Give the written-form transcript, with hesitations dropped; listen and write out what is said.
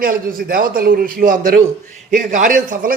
చూసి దేవతలు ఋషులు అందరూ ఇక కార్యం సఫలం.